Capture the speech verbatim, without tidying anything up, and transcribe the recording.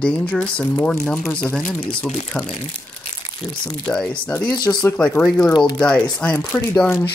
Dangerous and more numbers of enemies will be coming. Here's some dice. Now these just look like regular old dice. I am pretty darn